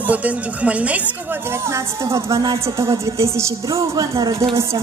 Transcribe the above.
Будинків Хмельницького 19.12.2002 народилася.